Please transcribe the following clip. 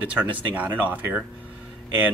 To turn this thing on and off here. And